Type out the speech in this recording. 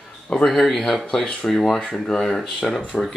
Over here you have place for your washer and dryer. It's set up for a